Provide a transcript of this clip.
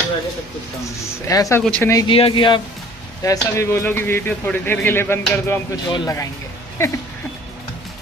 सब कुछ काम। ऐसा कुछ नहीं किया कि आप ऐसा भी बोलो कि वीडियो थोड़ी देर के लिए बंद कर दो, हम कुछ और लगाएंगे।